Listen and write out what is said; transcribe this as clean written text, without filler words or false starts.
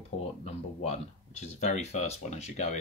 Port number 1, which is the very first one as you go